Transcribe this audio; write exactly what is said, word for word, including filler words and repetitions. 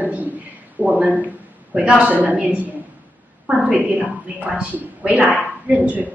题，我们回到神的面前，犯罪跌倒没关系，回来认罪。